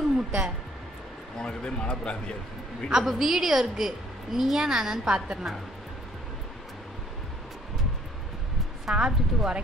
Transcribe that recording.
முட்டை. உனக்கு இதே மனப்பிராந்தியா இருக்கு. அப்போ வீடியோ இருக்கு, நீயா நானான்னு பார்த்துடலாம். சாப்பிட்டுட்டு.